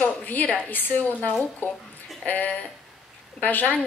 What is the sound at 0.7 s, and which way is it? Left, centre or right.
A woman's voice, left.